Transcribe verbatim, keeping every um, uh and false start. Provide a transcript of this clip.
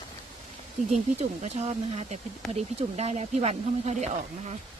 จริงๆ พี่จุ๋มก็ชอบนะคะ แต่พอดีพี่จุ๋มได้แล้วพี่วันเขาไม่ค่อยได้ออกนะคะ